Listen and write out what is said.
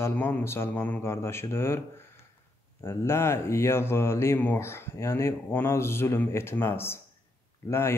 Müsəlman müsəlmanın qardaşıdır. Lə yazlimuh, yəni ona zülm etməz. Lə.